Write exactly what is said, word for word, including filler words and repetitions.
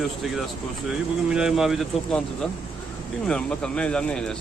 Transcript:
Tekirdağ Spor süreci. Bugün Mülayim abi de toplantıda. Bilmiyorum, bakalım Mevlam ne eylerse.